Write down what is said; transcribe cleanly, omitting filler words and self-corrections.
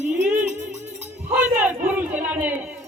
આજે ગુરુ ચેલાને.